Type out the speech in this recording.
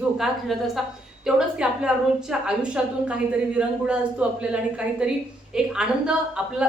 का खेळत असता? तेवढंच की आपल्या रोजच्या आयुष्यातून काहीतरी विरंगुळा असतो आपल्याला आणि काहीतरी एक आनंद आपला.